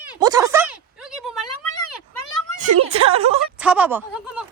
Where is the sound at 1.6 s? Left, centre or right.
Left.